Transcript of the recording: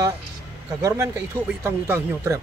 Ka government ka ithuh beit tang uta u Hynñiewtrep.